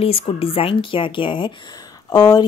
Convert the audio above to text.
इसको डिज़ाइन किया गया है और।